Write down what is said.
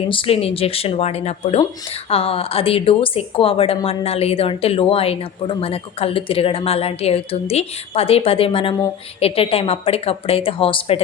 Insulin injection వాడినప్పుడు అది dose ఎక్కువ అవ్వడం అన్నా లేదు అంటే లో అయినప్పుడు మనకు కళ్ళు తిరగడం అలాంటివి అవుతుంది. పదే పదే మనము at a time అప్పటికప్పుడైతే hospital.